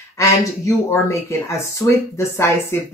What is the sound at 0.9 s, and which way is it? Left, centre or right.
Speech, left.